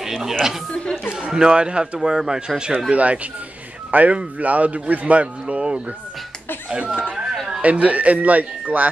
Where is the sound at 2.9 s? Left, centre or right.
Right.